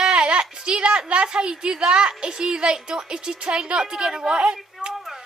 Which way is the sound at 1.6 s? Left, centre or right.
Right.